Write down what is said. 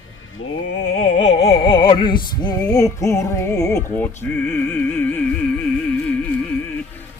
나는 숲으로 걷지.